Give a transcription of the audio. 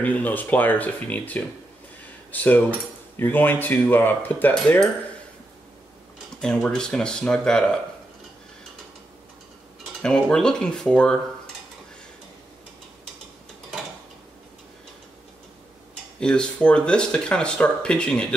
Needlenose pliers if you need to. So you're going to put that there, and we're just going to snug that up. And what we're looking for is for this to kind of start pinching it.